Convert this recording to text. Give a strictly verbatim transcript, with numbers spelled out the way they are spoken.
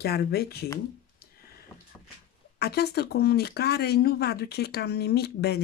chiar vecini. Această comunicare nu va aduce cam nimic benefic.